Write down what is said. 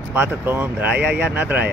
پتہٕ کٲم درٛایا یا نہ درٛایا۔